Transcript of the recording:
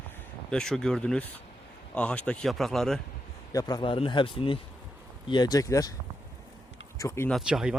Ve şu gördüğünüz ağaçtaki yapraklarının hepsini yiyecekler. Çok inatçı hayvan.